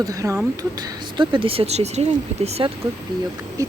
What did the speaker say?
Грам тут 156 гривень 50 копійок. І